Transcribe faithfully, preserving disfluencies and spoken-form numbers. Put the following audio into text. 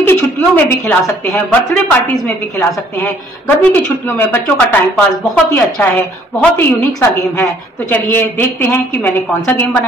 की छुट्टियों में भी खिला सकते हैं, बर्थडे पार्टीज में भी खिला सकते हैं। गर्मी की छुट्टियों में बच्चों का टाइम पास बहुत ही अच्छा है, बहुत ही यूनिक सा गेम है। तो चलिए देखते हैं कि मैंने कौन सा गेम बनाया।